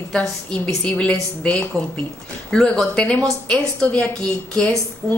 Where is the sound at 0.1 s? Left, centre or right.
Centre.